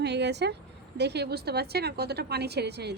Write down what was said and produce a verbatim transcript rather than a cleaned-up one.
হয়ে গেছে, দেখে বুঝতে পারছেন আর কতটা পানি ছেড়েছে।